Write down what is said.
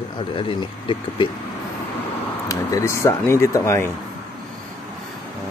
Ada ni, dia kepit. Jadi sak ni dia tak main.